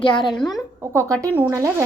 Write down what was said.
గారెలను ఒక్కొక్కటి నూనెలో.